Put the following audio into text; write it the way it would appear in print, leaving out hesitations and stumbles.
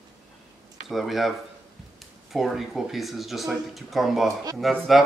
So that we have 4 equal pieces, just like the cucumber. And that's that.